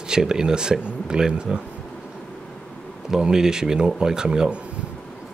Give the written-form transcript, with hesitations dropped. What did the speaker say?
Check the inner sac glands. Normally there should be no oil coming out.